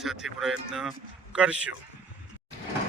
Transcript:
સાથે પ્રયત્ન કરશો.